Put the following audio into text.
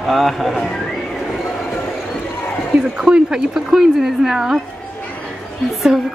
He's a coin pot. You put coins in his mouth. It's so